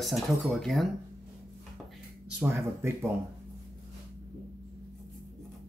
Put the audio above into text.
Santoku again. This one have a big bone.